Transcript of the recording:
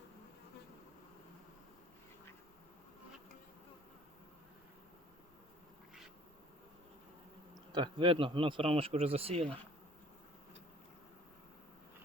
Так, видно, у нас рамочка вже засіяна.